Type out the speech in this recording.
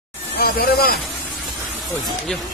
Ah, belum, Bang. Oh, iyo.